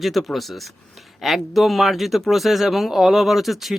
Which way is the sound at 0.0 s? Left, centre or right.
Centre.